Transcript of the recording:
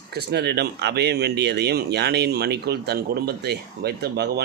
கிருஷ்ணரிடம் அபயம் வேண்டியதையும் யானையின் மணிக்குள் தன் குடும்பத்தை வைத்த பகவான்.